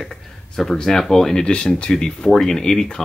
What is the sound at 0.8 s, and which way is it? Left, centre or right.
Speech, centre.